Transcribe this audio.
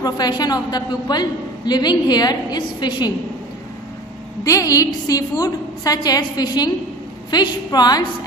Profession of the people living here is fishing. They eat seafood such as fish, prawns.